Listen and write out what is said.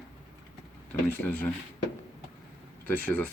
To myślę, że też się